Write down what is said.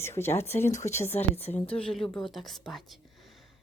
А це він хоче заритися, він дуже любить отак спати.